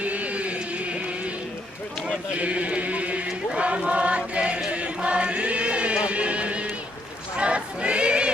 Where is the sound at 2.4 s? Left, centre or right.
Centre.